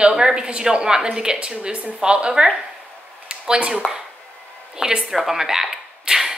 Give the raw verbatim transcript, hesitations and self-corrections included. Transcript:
Over because you don't want them to get too loose and fall over. Going to, he just threw up on my back.